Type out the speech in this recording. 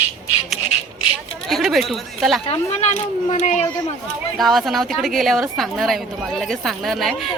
तिकडे भेटू, चला. गावाचं नाव तिकडे गेल्यावरच सांगणार आहे मी तुम्हाला, लगेच सांगणार नाही.